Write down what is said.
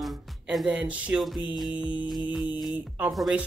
And then she'll be on probation.